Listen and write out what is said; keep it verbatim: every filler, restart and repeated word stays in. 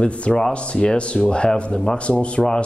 With thrust, yes, you have the maximum thrust.